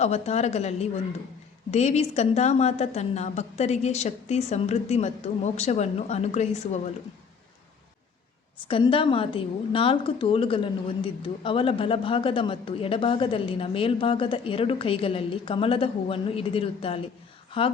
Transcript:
ಅವತಾರಗಳಲ್ಲಿ ಒಂದು. ದೇವಿ ಸ್ಕಂದಮಾತಾ ತನ್ನ ಭಕ್ತರಿಗೆ ಶಕ್ತಿ, ಸಮೃದ್ಧಿ ಮತ್ತು ಮೋಕ್ಷವನ್ನು ಅನುಗ್ರಹಿಸುವವಳು. ಸ್ಕಂದಮಾತೆಯು ನಾಲ್ಕು ತೋಳುಗಳನ್ನು ಹೊಂದಿದ್ದು, ಅವಳ ಬಲಭಾಗದ ಮತ್ತು ಎಡಭಾಗದಲ್ಲಿನ ಮೇಲ್ಭಾಗದ ಎರಡು ಕೈಗಳಲ್ಲಿ ಕಮಲದ ಹೂವನ್ನು ಹಿಡಿದಿರುತ್ತಾಳೆ. ಹಾಗೂ.